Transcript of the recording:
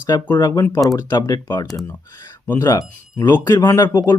Subscribe করে রাখবেন পরবর্তী আপডেট পাওয়ার জন্য। বন্ধুরা, লক্ষ্মীর ভাণ্ডার প্রকল্প।